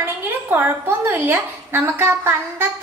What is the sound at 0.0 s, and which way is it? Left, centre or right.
A woman's voice, right.